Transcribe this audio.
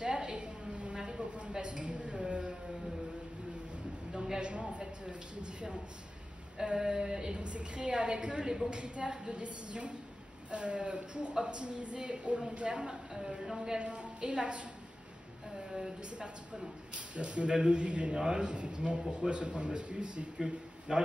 Et qu'on arrive au point de bascule d'engagement en fait, qui est différent. Et donc c'est créer avec eux les bons critères de décision pour optimiser au long terme l'engagement et l'action de ces parties prenantes. C'est-à-dire que la logique générale, effectivement, pourquoi ce point de bascule, c'est que la